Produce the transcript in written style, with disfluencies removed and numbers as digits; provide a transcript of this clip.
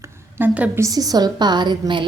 ನಂತರ ಬಿಸಿ ಸ್ವಲ್ಪ ಆರಿದ ಮೇಲೆ.